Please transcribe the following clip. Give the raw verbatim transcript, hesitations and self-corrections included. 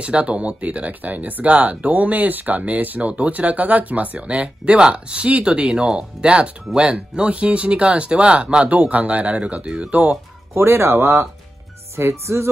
詞だと思っていただきたいんですが、動名詞か名詞のどちらかが来ますよね。では、C と D の that と when の品詞に関しては、まあどう考えられるかというと、これらは接続